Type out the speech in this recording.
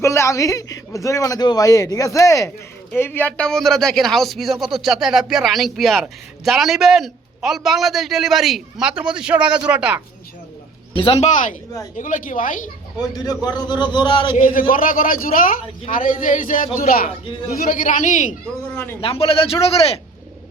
করলে আমি জরিমানা দেবো ভাই, ঠিক আছে? এই পেয়ারটা বন্ধুরা দেখেন, হাউস পিজন কত চাতা, এটা pair running pair. যারা নেবেন অল বাংলাদেশ ডেলিভারি, মাত্র 2500 টাকা জোড়াটা। মিজান ভাই, এগুলো কি ভাই? ওই দুটো গড়া জোড়া জোড়া আর এই যে গররা গড়া জোড়া আর এই যে এক জোড়া, দুই জোড়া কি রানিং? রানিং। দাম বলে দেন ছোট করে।